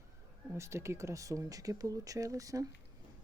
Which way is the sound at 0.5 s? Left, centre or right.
Right.